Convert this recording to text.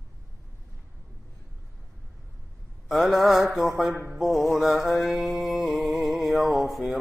ألا تحبون أن يغفر.